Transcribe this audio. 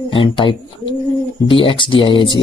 and type dxdiag.